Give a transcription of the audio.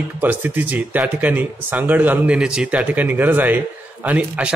परिस्थितीची त्या ठिकाणी सांगड घालून देण्याची त्या ठिकाणी गरज आहे. आणि अशा.